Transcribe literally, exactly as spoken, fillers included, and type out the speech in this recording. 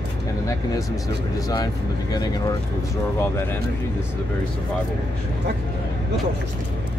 And the mechanisms that were designed from the beginning in order to absorb all that energy, this is a very survivable machine. Tak? No to otóż.